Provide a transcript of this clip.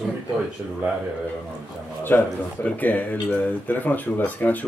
Subito i cellulari avevano, diciamo, la Certo, perché il telefono cellulare si chiama.